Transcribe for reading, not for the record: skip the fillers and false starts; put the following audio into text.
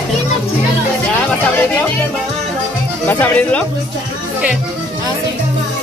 ¿Ya vas a abrirlo? ¿Vas a abrirlo? ¿Qué? Ah, sí.